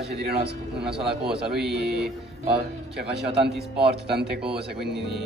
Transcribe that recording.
Dire una sola cosa, lui, cioè, faceva tanti sport, tante cose, quindi.